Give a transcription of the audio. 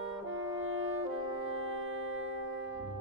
(no speech)